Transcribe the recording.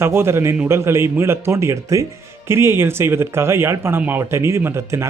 சகோதரனின் உடல்களை மீளத் தோண்டி எடுத்து கிரியைகள் செய்வதற்காக யாழ்ப்பாணம் மாவட்ட நீதிமன்றத்தின்